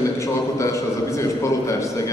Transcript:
Kis alkotása az a bizonyos palotás szeged.